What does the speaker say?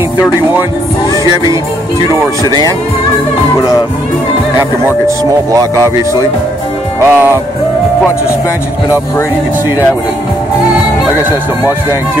1931 Chevy two-door sedan with a aftermarket small block, obviously. The front suspension's been upgraded. You can see that with it. I guess that's the Mustang.